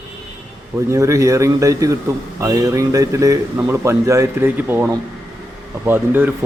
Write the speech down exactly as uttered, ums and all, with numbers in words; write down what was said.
അപ്പോൾ ഇനി ഒരു ഹിയറിംഗ് ഡേറ്റ് കിട്ടും. ആ ഹിയറിംഗ് ഡേറ്റിൽ നമ്മൾ പഞ്ചായത്തിലേക്ക് പോകണം. അപ്പോൾ അതിന്റെ ഒരു.